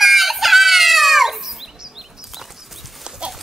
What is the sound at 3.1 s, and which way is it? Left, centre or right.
Livestock, centre.